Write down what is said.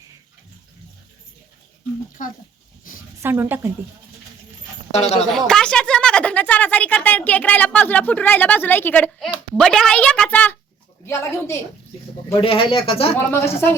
सांडून टाकन ते. कशाच मागा धरणं चाराचारी करताय? केक राहिला बाजूला, फुटू राहिला बाजूला, एकीकडे बडे हाय एकाचा. गेला घेऊन ते. बडे हाय लेकाचा. तुम्हाला मगाशी सांगितलं.